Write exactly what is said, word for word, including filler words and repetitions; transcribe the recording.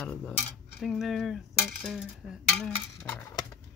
Out of the thing there, that there, that there. All right.